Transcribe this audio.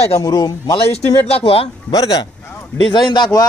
आहे का मुरुम? मला एस्टिमेट दाखवा बरं का, डिझाईन दाखवा.